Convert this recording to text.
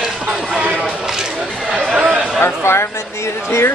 Are firemen needed here?